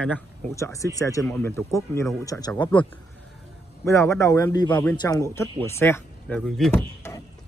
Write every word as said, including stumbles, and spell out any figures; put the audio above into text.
Nhá, hỗ trợ ship xe trên mọi miền Tổ quốc như là hỗ trợ trả góp luôn. Bây giờ bắt đầu em đi vào bên trong nội thất của xe để review.